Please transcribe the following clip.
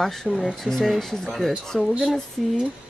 Washroom here. She said she's good. So we're gonna see.